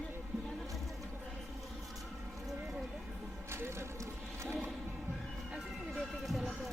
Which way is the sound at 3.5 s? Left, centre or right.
Right.